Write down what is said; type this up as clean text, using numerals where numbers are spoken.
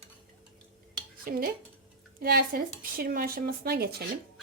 Şimdi dilerseniz pişirme aşamasına geçelim.